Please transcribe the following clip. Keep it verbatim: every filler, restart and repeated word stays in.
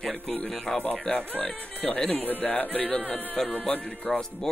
Play, Putin, or how about that play? He'll hit him with that, but he doesn't have the federal budget across the board.